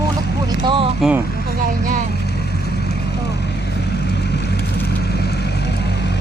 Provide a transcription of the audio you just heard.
Pulot po ito. Yung kagaya niyan. Ito.